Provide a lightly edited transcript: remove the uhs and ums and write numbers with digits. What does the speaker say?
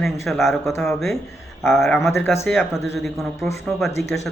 ইনশাল্লাহ আরও কথা হবে। আর আমাদের কাছে আপনাদের যদি কোনো প্রশ্ন বা জিজ্ঞাসা।